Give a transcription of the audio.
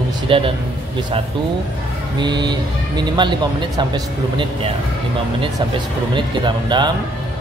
Fungisida dan B1 minimal 5 menit sampai 10 menit ya. 5 menit sampai 10 menit kita rendam.